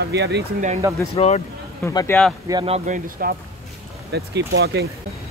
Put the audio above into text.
We are reaching the end of this road, but yeah, we are not going to stop. Let's keep walking.